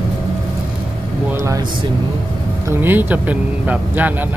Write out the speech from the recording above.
บัวลายศิลป์ตรงนี้จะเป็นแบบย่าน